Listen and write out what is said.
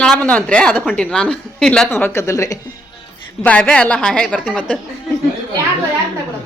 ನಳ ಬಂದವಂತ್ರಿ, ಅದಕ್ಕೆ ಹೊಂಟೀನಿ ನಾನು. ಇಲ್ಲ ತಂದ್ರೆ ಹೊಕ್ಕದಿಲ್ರಿ. ಬಾಯ್ ಬಾಯ್ ಅಲ್ಲ, ಹಾಯ್ ಹಾಯ್ ಬರ್ತೀನಿ ಮತ್ತೆ.